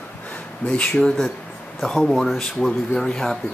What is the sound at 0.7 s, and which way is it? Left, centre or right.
Speech, left.